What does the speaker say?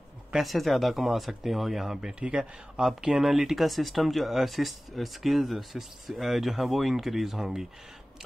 पैसे ज़्यादा कमा सकते हो यहाँ पे, ठीक है। आपकी एनालिटिकल सिस्टम जो स्किल्स जो है वो इंक्रीज होंगी।